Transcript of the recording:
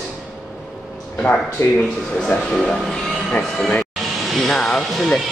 About 2 meters per second next to me. Now to lift.